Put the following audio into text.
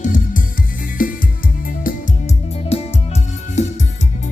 (no speech)